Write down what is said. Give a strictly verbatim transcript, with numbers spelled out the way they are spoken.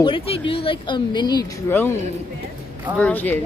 What if they do like a mini drone version?